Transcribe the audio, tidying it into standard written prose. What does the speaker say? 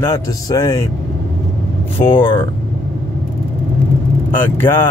Not the same for a guy.